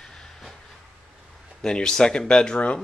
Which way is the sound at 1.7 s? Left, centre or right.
Centre.